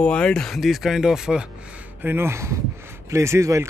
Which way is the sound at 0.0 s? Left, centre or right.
Centre.